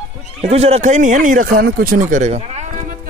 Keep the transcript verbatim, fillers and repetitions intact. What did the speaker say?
कुछ रखा ही नहीं है, नहीं रखा है ना, कुछ नहीं करेगा।